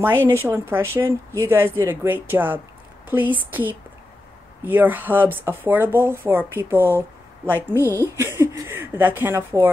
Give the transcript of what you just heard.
My initial impression, you guys did a great job. Please keep your hubs affordable for people like me that can't afford.